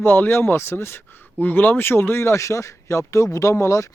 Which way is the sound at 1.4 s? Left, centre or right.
Left.